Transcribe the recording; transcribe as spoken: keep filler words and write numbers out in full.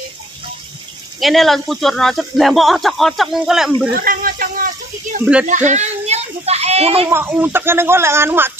Ngene lho kucurno, lah mbok ocok-ocok engko lek mbret. Ora ngocok-ngocok iki. Mbledek. Angel bukake. Ngono mak untek ngene kok lek nganu mak.